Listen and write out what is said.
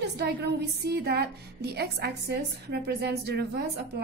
In this diagram, we see that the x-axis represents the reverse applied.